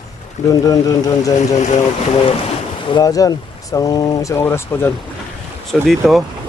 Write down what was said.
Doon, doon, doon, doon, dyan, dyan, dyan, huwag tumayo. Wala dyan. Isang oras po dyan. So dito,